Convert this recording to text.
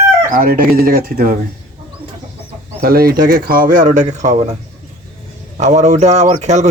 আর এটাকে যে জায়গায় থিতে হবে, তাহলে এটাকে খাওয়াবে আর ওটাকে খাওয়াবে না। আবার ওটা আবার খেয়াল।